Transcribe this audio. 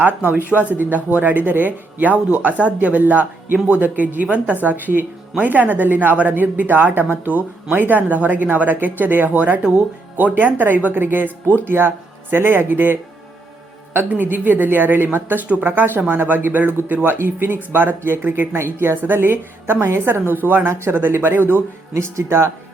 ಆತ್ಮವಿಶ್ವಾಸದಿಂದ ಹೋರಾಡಿದರೆ ಯಾವುದು ಅಸಾಧ್ಯವಲ್ಲ ಎಂಬುದಕ್ಕೆ ಜೀವಂತ ಸಾಕ್ಷಿ. ಮೈದಾನದಲ್ಲಿನ ಅವರ ನಿರ್ಭೀತ ಆಟ ಮತ್ತು ಮೈದಾನದ ಹೊರಗಿನ ಅವರ ಕೆಚ್ಚೆದೆಯ ಹೋರಾಟವು ಕೋಟ್ಯಾಂತರ ಯುವಕರಿಗೆ ಸ್ಫೂರ್ತಿಯ ಸೆಲೆಯಾಗಿದೆ. ಅಗ್ನಿ ದಿವ್ಯದಲ್ಲಿ ಅರಳಿ ಮತ್ತಷ್ಟು ಪ್ರಕಾಶಮಾನವಾಗಿ ಬೆಳಗುತ್ತಿರುವ ಈ ಫಿನಿಕ್ಸ್ ಭಾರತೀಯ ಕ್ರಿಕೆಟ್ನ ಇತಿಹಾಸದಲ್ಲಿ ತಮ್ಮ ಹೆಸರನ್ನು ಸುವರ್ಣಾಕ್ಷರದಲ್ಲಿ ಬರೆಯುವುದು ನಿಶ್ಚಿತ.